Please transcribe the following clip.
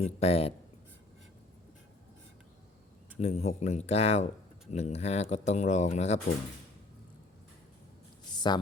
18 16 19 15 ก็ต้องลองนะครับผม